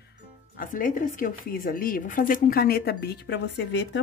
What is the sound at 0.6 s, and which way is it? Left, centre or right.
A woman's voice, left.